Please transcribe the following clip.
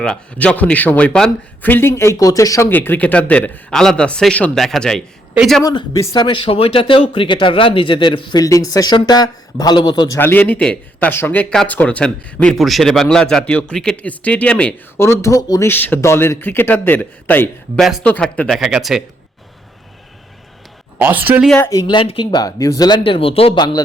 যখনই সময় পান ফিল্ডিং এই কোচের সঙ্গে ক্রিকেটারদের আলাদা সেশন দেখা যায়। এই যেমন বিশ্রামের সময়টাতেও ক্রিকেটাররা নিজেদের ফিল্ডিং সেশনটা ভালো মতো ঝালিয়ে নিতে তার সঙ্গে কাজ করেছেন। মিরপুর শেরেবাংলা জাতীয় ক্রিকেট স্টেডিয়ামে অনূর্ধ্ব 19 দলের ক্রিকেটারদের তাই ব্যস্ত থাকতে দেখা গেছে। অস্ট্রেলিয়া, ইংল্যান্ড কিংবা নিউজিল্যান্ডের মতো বাংলাদেশ।